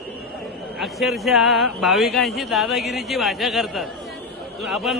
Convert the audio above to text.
अक्षरशः भाविकांशी दादागिरीची भाषा करतात. आपण.